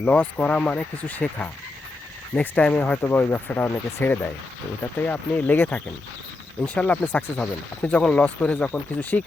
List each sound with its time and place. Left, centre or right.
0.0 s speech: left
2.6 s speech: left
3.0 s speech: left